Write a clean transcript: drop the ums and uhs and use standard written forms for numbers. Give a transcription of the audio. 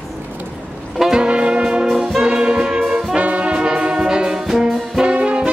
(no speech)